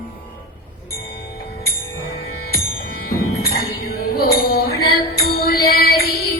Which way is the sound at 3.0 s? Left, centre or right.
Left.